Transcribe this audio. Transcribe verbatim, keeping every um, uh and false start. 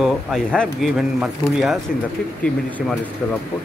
I have given Mercurius in the fifty millesimal scale of four.